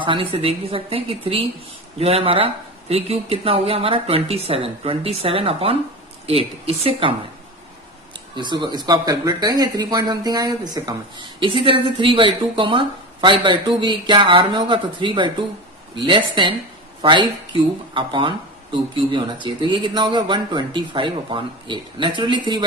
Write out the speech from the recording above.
आसानी से देख भी सकते हैं कि 3 जो है हमारा 3 क्यूब कितना हो गया हमारा 27, 27 अपॉन 8, इससे कम है। इसको आप कैलकुलेट करेंगे 3 पॉइंट समथिंग आएगा तो इससे कम है। इसी तरह से 3/2, 5/2 भी क्या आर में होगा, तो 3/2 less than 5 cube upon 2 cube भी होना चाहिए। तो ये कितना हो गया 125 अपॉन 8। नेचुरली 3।